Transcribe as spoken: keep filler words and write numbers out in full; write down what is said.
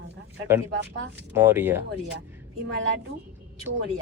Ganpati Bapa Morya. Morya, Bhima Ladu Choriya.